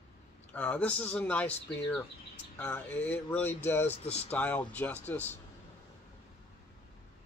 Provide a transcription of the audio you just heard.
This is a nice beer. It really does the style justice.